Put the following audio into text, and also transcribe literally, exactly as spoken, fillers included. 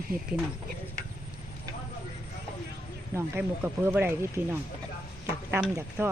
เฮ็ดพี่น้อง น้องไข่มุกกับเพื่อบ่ได้ที่พี่น้อง อยากตำอยากทอด